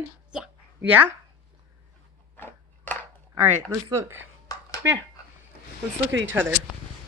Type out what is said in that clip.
Yeah. Yeah? All right, let's look. Come here. Let's look at each other.